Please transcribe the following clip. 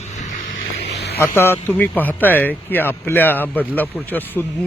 आता तुम्ही पाहताय की आपल्या बदलापूरच्या सुज्ञ.